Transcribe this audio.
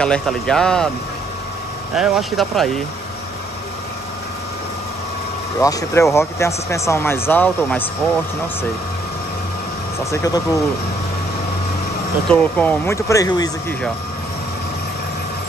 Alerta ligado. É, eu acho que dá pra ir. Eu acho que o Trailhawk tem a suspensão mais alta ou mais forte, não sei. Só sei que eu tô com muito prejuízo aqui já.